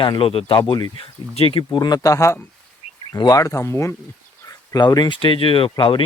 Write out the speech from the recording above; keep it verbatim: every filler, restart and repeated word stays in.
आणलं होतं ताबोली, जे की पूर्णतः वाढ थांबवून flowering stage flowering.